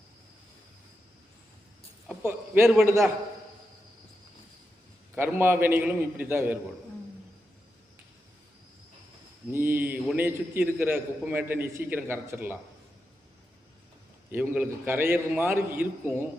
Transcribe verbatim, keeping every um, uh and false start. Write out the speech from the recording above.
அப்போ வேறுபடுதா? கர்மா வினைகளும் இப்படி தான் வேறுபடும். நீ உன்னைய சுற்றி இருக்கிற குப்பைமேட்டை நீ சீக்கிரம் கரைச்சிடலாம். இவங்களுக்கு கரையிறது மாதிரி இருக்கும்.